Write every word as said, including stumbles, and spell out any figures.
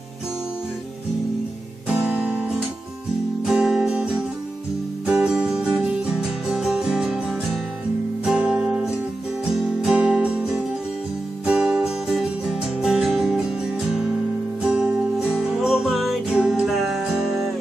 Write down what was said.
Place. Oh, my delight.